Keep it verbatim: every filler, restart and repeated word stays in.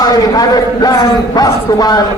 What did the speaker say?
Hundred plan বাস্তবায়ন।